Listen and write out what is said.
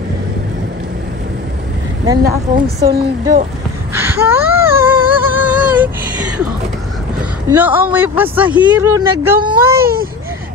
Nana akong sundo. Hi! Naa may pasahero na gamay.